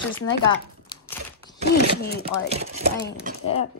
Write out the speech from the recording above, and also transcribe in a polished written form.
And they got heat, like, I ain't capping.